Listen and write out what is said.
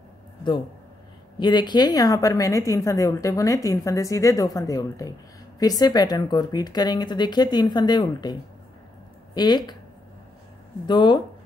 2। ये देखिए यहाँ पर मैंने 3 फंदे उल्टे बुने, 3 फंदे सीधे, 2 फंदे उल्टे। फिर से पैटर्न को रिपीट करेंगे। तो देखिए 3 फंदे उल्टे, 1 2।